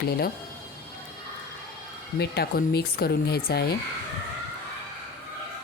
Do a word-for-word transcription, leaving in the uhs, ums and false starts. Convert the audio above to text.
टाकलेलं. मीठ टाकून मिक्स करून घ्यायचं आहे.